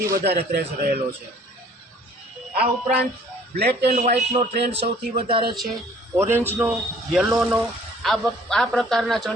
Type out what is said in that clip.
વધારે ક્રેઝ રહેલો છે. આ ઉપરાંત બ્લેક એન્ડ વ્હાઇટનો ટ્રેન્ડ સૌથી વધારે છે, ઓરેન્જનો, યલોનો, આ પ્રકારના.